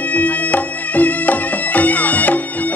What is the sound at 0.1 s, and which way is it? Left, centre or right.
Music, left.